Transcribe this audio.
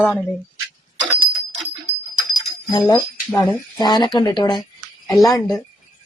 അതാണല്ലേ, നല്ല ഇതാണ്. ഫാനൊക്കെ ഉണ്ട് കേട്ടോ ഇവിടെ, എല്ലാം ഉണ്ട്.